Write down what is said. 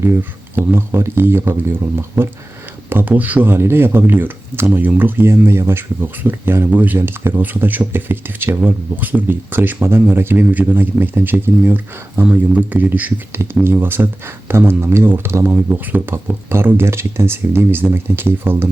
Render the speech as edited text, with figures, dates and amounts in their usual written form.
Olmak var, iyi yapabiliyor olmak var. Papo şu haliyle yapabiliyor. Ama yumruk yiyen ve yavaş bir boksör. Yani bu özellikleri olsa da çok efektif, cevval bir boksör değil. Kırışmadan ve rakibin vücuduna gitmekten çekinmiyor. Ama yumruk gücü düşük, tekniği vasat, tam anlamıyla ortalama bir boksör Papo. Paro gerçekten sevdiğim, izlemekten keyif aldığım.